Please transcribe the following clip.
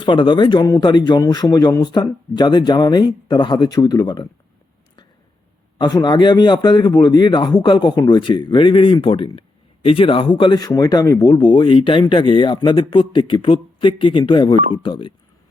পাঠাতে হবে, জন্ম তারিখ, জন্ম সময়, জন্মস্থান। যাদের জানা নেই তারা হাতের ছবি তুলে পাঠান। আসুন আগে আমি আপনাদেরকে বলে দিই রাহুকাল কখন রয়েছে, very very important. এই যে রাহুকালের সময়টা আমি বলবো, এই টাইমটাকে আপনাদের প্রত্যেককে কিন্তু অ্যাভয়েড করতে হবে।